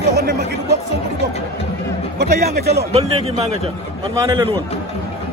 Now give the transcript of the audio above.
Waxoon ne Macky du bokk, Sonko du bokk, ba tey yaa nga ca lool. Ba léegi maa nga ca. Man maa ne leen woon.